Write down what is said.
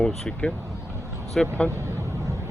먹을 수 있게? 쇠판?